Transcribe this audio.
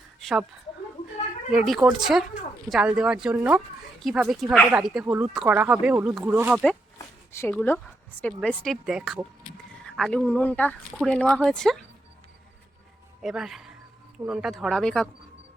সব রেডি করছে জাল দেওয়ার জন্য। কিভাবে কিভাবে বাড়িতে হলুদ করা হবে, হলুদ গুঁড়ো হবে, সেগুলো step by step দেখাবো। আগে উনুনটা খুঁড়ে নেওয়া হয়েছে, এবার উনুনটা ধরাবে কাকু।